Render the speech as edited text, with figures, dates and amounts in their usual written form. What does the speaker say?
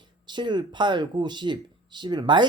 7, 8, 9, 10, 11.